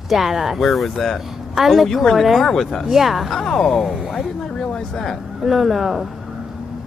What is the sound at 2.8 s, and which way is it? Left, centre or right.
Speech, centre.